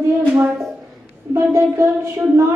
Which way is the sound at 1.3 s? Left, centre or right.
Right.